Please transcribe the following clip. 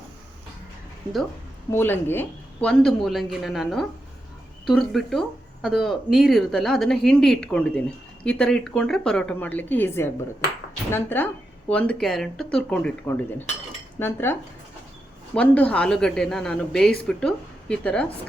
ಇದು ಮೂಲಂಗಿ, ಒಂದು ಮೂಲಂಗಿನ ನಾನು ತುರಿದ್ಬಿಟ್ಟು ಅದು ನೀರಿರುತ್ತಲ್ಲ, ಅದನ್ನು ಹಿಂಡಿ ಇಟ್ಕೊಂಡಿದ್ದೀನಿ. ಈ ಥರ ಇಟ್ಕೊಂಡ್ರೆ ಪರೋಟ ಮಾಡಲಿಕ್ಕೆ ಈಸಿಯಾಗಿ ಬರುತ್ತೆ. ನಂತರ ಒಂದು ಕ್ಯಾರೆಟ್ ತುರ್ಕೊಂಡು ಇಟ್ಕೊಂಡಿದ್ದೀನಿ. ನಂತರ ಒಂದು ಆಲೂಗಡ್ಡೆನ ನಾನು ಬೇಯಿಸ್ಬಿಟ್ಟು ಈ ಥರ.